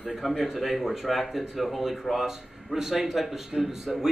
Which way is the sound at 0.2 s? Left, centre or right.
Centre.